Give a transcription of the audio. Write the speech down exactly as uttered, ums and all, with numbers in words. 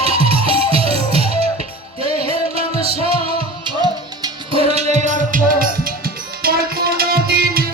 দেহের মাংস করলে অর্পণ, পর কোনদিন।